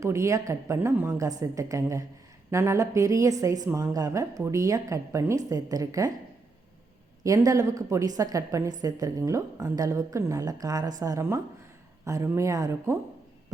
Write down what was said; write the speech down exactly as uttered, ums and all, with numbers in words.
பொடியாக கட் பண்ண மாங்காய் சேர்த்துக்கங்க. நான் நல்லா பெரிய சைஸ் மாங்காவை பொடியாக கட் பண்ணி சேர்த்துருக்கேன். எந்த அளவுக்கு பொடிசாக கட் பண்ணி சேர்த்துருக்கீங்களோ அந்த அளவுக்கு நல்லா காரசாரமாக அருமையாக இருக்கும்.